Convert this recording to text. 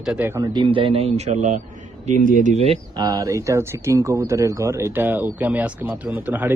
এটাতে এখনো ডিম দেয় নাই, ইনশাল্লাহ ডিম দিয়ে দিবে। আর এটা হচ্ছে কিং কবুতরের ঘর, এটা ওকে আমি আজকে মাত্র নতুন হাড়ি।